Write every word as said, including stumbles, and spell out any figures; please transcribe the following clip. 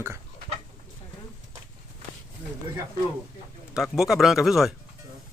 Tá com boca branca, viu, Zóio?